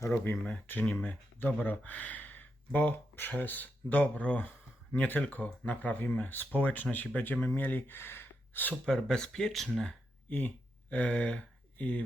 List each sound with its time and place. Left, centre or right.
0.1 s speech: left
4.9 s speech: left
8.9 s speech: centre
10.2 s speech: left